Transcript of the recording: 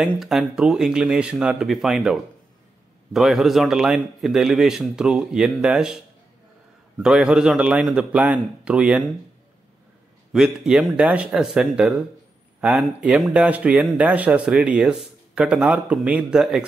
Length and true inclination are to be found out. Draw a horizontal line in the elevation through N dash. Draw a horizontal line in the plan through N with M dash as center and M dash to N dash as radius. Cut an arc to meet the